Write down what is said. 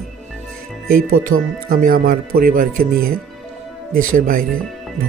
এই প্রথম আমি আমার পরিবারকে নিয়ে দেশের বাইরে।